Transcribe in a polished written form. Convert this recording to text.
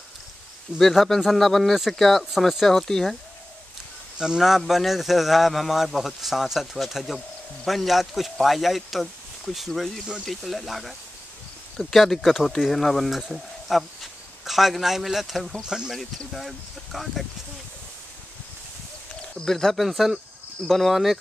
वृद्धा पेंशन न बनने से क्या समस्या होती है? अब ना बने से साहब हमार बहुत सांसत हुआ था, जब बन जात कुछ पाई जाए तो कुछ रोजी रोटी चले लागत। तो क्या दिक्कत होती है ना बनने से? अब खाए के नहीं मिलत है, भूखन मरी थे, का करते। वृद्धा पेंशन बनवाने।